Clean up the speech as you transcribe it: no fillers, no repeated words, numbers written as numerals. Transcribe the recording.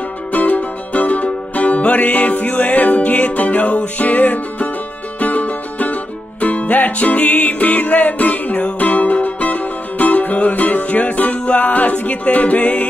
But if you ever get the notion that you need me, let me know. 'Cause it's just 2 hours to get there, baby.